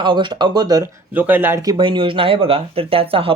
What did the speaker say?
August अगोदर जो काही लाडकी बहीण योजना आहे बघा, तर त्याचा.